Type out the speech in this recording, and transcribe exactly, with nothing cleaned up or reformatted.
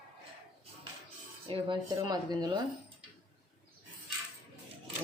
ఇవి ఫ్రెండ్స్ తిరుగుమాత గింజలు.